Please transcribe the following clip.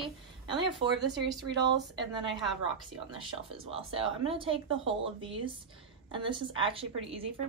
I only have 4 of the Series 3 dolls, and then I have Roxy on this shelf as well. So I'm going to take the whole of these, and this is actually pretty easy for